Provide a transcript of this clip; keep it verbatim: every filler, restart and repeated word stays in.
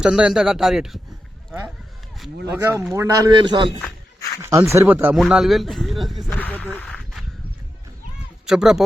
చందా ఎంత టార్గెట్? ఒక మూడు నాలుగు వేలు చాలు. అంత సరిపోతా మూడు నాలుగు వేలు? ఈ రోజుకి సరిపోతుంది. చెప్పురా.